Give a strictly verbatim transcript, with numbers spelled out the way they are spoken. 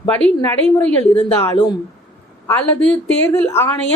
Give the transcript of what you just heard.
படி நடைமுறையில் இருந்தாலும் அல்லது தேர்தல் ஆணையம்.